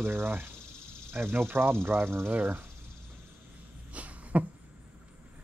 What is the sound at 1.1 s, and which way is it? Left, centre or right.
Speech, right.